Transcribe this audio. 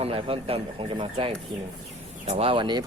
ำอะไรเพิ่มเติมเดี๋ยวคงจะมาแจ้งอีกทีหนึงแต่ว่าวันนี้